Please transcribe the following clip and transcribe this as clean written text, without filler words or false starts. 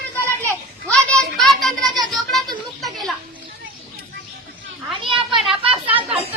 लढले व देश पारतंत्र्याच्या जोखडातून मुक्त केला. आणि आपण आपापसात भांडतो.